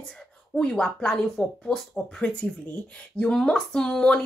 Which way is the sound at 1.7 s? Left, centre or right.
Centre.